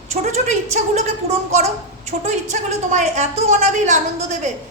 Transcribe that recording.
ছোট ছোট ইচ্ছাগুলোকে পূরণ করো। ছোট ইচ্ছাগুলো তোমায় এত অনাবিল আনন্দ দেবে।